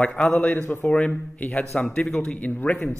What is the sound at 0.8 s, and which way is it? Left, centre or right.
Speech, centre.